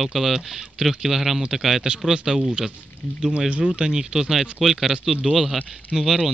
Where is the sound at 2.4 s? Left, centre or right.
Right.